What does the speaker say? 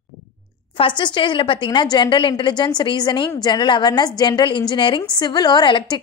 First ஸ்டேஜில் பார்த்தீங்கன்னா general intelligence, reasoning, general awareness, general engineering, civil or electrical.